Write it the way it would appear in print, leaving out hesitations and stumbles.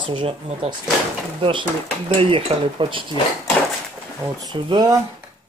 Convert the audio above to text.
Уже мы, так сказать, дошли, доехали почти вот сюда.